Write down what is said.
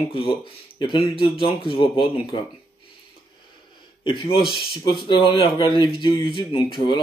Que je vois. Il y a plein de vidéos dedans que je vois pas, donc. Et puis moi, je suis pas toute la journée à regarder les vidéos YouTube, donc voilà.